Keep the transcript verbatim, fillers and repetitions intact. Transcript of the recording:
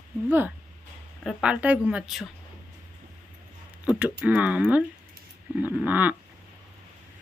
বাহ, আর পাল্টায় ঘুমাচ্ছ। উঠো মা, আমার আমার মা।